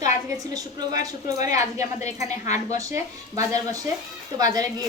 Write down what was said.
তো আজকে ছিল শুক্রবার, শুক্রবারে আজকে আমাদের এখানে হাট বসে, বাজার বসে। তো বাজারে গিয়ে।